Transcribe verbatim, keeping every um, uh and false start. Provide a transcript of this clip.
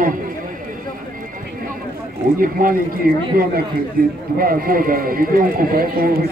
У них маленький ребенок, два года ребенку, поэтому.